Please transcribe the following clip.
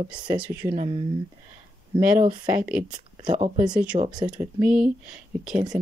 Obsessed with you. No matter of fact, it's the opposite. You're obsessed with me. You can't see.